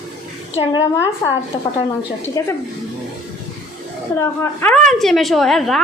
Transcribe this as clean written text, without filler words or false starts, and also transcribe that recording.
ট্যাংরা মাছ আর তো কটার মাংস, ঠিক আছে? আরও আনছে মেশো। আর।